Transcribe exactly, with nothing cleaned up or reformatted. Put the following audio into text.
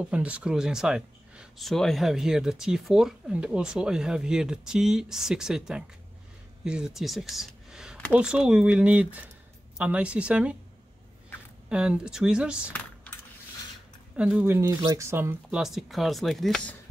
Open the screws inside. So I have here the T four, and also I have here the T six, I think. This is the T six. Also we will need an I C semi and tweezers, and we will need like some plastic cards like this.